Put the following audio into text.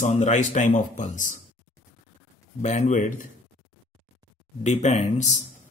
On rise time of pulse. Bandwidth depends.